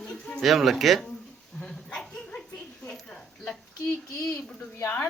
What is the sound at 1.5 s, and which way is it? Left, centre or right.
Dog, centre.